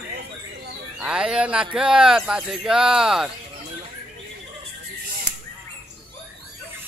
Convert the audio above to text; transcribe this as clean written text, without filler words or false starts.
Ayo nugget Pak Jenggot.